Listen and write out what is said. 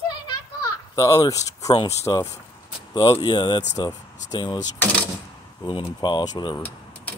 The other chrome stuff. Yeah, that stuff. Stainless, chrome, aluminum polish, whatever.